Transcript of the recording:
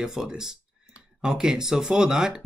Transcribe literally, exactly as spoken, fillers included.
For this. Okay, so for that.